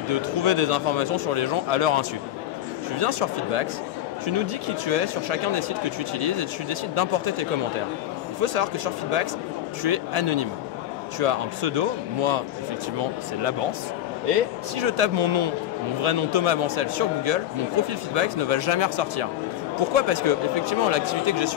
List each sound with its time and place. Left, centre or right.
0.1 s speech: right
14.8 s speech: right